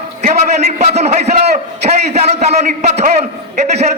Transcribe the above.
যেভাবে নির্বাচন হয়েছিল সেই যেন নির্বাচন এদেশের।